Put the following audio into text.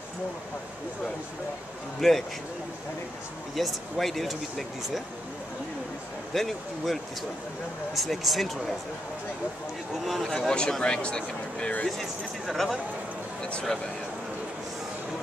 You break. You just wide a little bit like this, eh? Then you weld this one. It's like centralized. If a washer breaks, they can repair it. This is a rubber. It's rubber, yeah.